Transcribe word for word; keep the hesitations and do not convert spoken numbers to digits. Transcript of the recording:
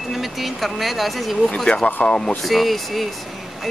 Me he metido a internet a veces y busco. Y te has bajado música. Sí, sí, sí. Hay